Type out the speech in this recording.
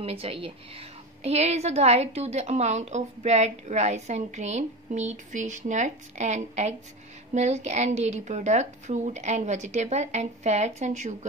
हमें चाहिए। Here is a guide to the amount of bread, rice and grain, meat, fish, nuts and eggs, milk and dairy product, fruit and vegetable and fats and sugar.